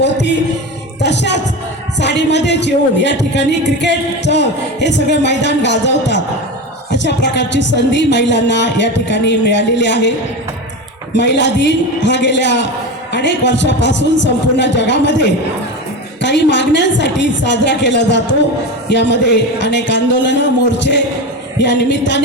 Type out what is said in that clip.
होती तशाच साडीमध्येच येऊन या ठिकाणी क्रिकेटचं हे सगळं मैदान गाजवतात. अशा प्रकारची संधी महिलांना या ठिकाणी मिळालेली आहे. महिला दिन हा गेल्या अनेक वर्षापासून संपूर्ण जगामध्ये काही मागण्यांसाठी साजरा केला जातो. यामध्ये अनेक आंदोलनं, मोर्चे या निमित्ताने.